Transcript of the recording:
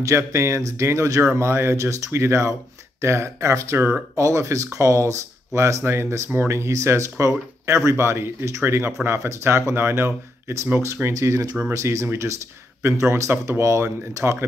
Jet fans, Daniel Jeremiah just tweeted out that after all of his calls last night and this morning, he says, quote, everybody is trading up for an offensive tackle. Now, I know it's smokescreen season, it's rumor season. We just been throwing stuff at the wall and talking.